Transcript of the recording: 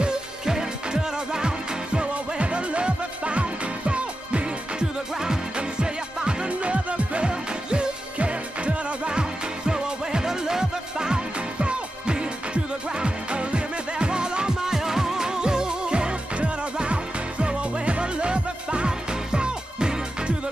You can't turn around, throw away the love I found. Throw me to the ground and say I found another girl. You can't turn around, throw away the love I found. Throw me to the ground and leave me there all on my own. You can't turn around, throw away the love I found. Throw me to the